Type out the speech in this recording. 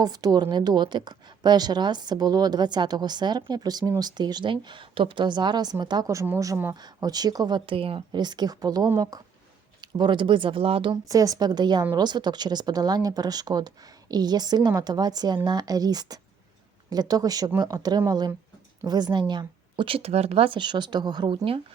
Повторний дотик. Перший раз це було 20 серпня, плюс-мінус тиждень. Тобто зараз ми також можемо очікувати різких поломок, боротьби за владу. Цей аспект дає нам розвиток через подолання перешкод і є сильна мотивація на ріст для того, щоб ми отримали визнання. У четвер, 26 грудня.